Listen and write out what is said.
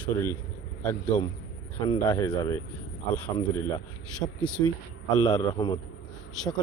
শরীর একদম ঠান্ডা হয়ে যাবে। আলহামদুলিল্লাহ, সব কিছুই আল্লাহর রহমত। সকল।